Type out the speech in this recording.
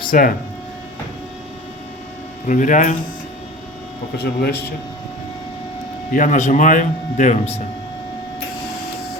Все. Провіряємо. Покажи ближче. Я нажимаю, дивимося.